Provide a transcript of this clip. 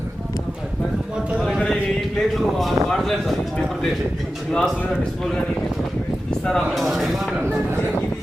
ఇక్కడ ఈ ప్లేట్లు వాడలేదు సార్, ఈ పేపర్ ప్లేట్లు, గ్లాసులు, డిస్పోజల్ కానీ ఇస్తారా?